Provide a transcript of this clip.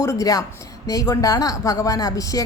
Gram നെയ്യ് കൊണ്ടാണ് ഭഗവാൻ അഭിഷേകം.